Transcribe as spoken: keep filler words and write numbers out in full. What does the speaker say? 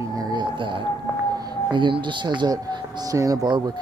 Area at that. And again, it just has that Santa Barbara.